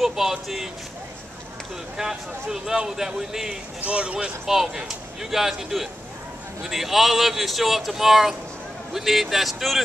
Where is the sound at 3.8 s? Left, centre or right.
Right.